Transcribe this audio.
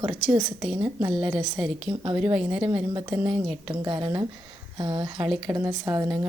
കുറച്ച് ദിവസത്തേന് നല്ല രസമായിരിക്കും. അവർ വൈകുന്നേരം വരുമ്പോൾ തന്നെ ഞെട്ടും. കാരണം ഹാളിൽ കിടന്ന സാധനങ്ങൾ.